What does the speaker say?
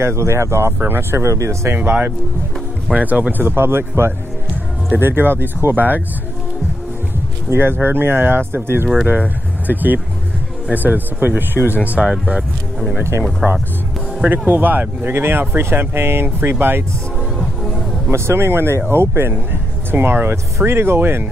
Guys, what they have to offer. I'm not sure if it'll be the same vibe when it's open to the public, but they did give out these cool bags. You guys heard me, I asked if these were to keep. They said it's to put your shoes inside, but I mean, I came with Crocs. Pretty cool vibe. They're giving out free champagne, free bites. I'm assuming when they open tomorrow, it's free to go in.